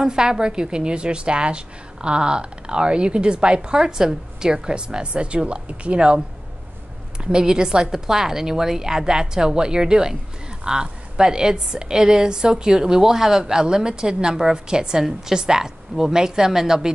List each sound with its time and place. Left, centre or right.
0.0 s a woman's voice: centre
7.2 s a woman's voice: centre